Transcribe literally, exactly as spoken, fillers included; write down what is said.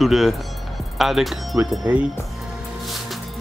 To the attic with the hay.